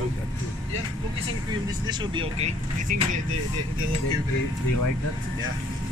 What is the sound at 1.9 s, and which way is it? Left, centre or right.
Speech, centre.